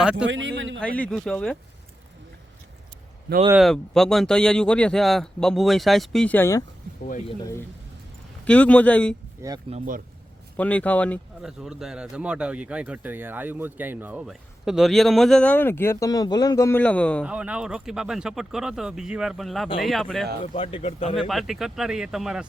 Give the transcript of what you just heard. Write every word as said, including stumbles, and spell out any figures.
ભાત ખાઈ લીધું છે હવે. ને હવે ભગવાન તૈયારીઓ કરીએ છે. આ બાબુભાઈ સાઈઝ પી છે અહીંયા. કેવી મજા આવી? એક નંબર. પનીર ખાવાની. અરે જોરદાર યાર, જમાવટ આવી ગઈ, કાંઈ ઘટે નહીં યાર. આવી મોજ ક્યાંય ન આવો ભાઈ. તો દરિયા તો મજા જ આવે ને. ઘેર તમે ભલે ને ગમે એટલા. આવો ને આવો, રોકી બાબાને સપોર્ટ કરો તો બીજી વાર પણ લાભ લઈએ આપણે. પાર્ટી કરતા અમે પાર્ટી કરતા રહીએ તમારા.